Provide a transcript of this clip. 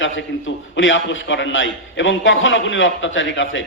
কাছে কিন্তু উনি আপোষ করেন নাই এবং কখনো উনি অত্যাচারীর কাছে।